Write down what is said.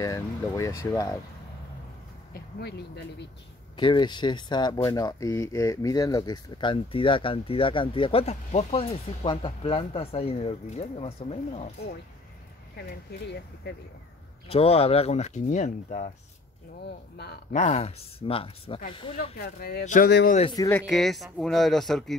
Lo voy a llevar. Es muy lindo el Hibiki. Qué belleza. Bueno, y miren lo que es. Cantidad, cantidad, cantidad. ¿Cuántas? ¿Vos podés decir cuántas plantas hay en el orquidiario, más o menos? Uy, te mentiría si te digo. Yo habrá con unas 500. No, más. Más, más, más. Calculo que alrededor. Yo debo decirles que es uno de los orquidiarios.